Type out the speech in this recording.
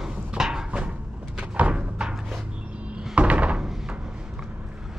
(no speech)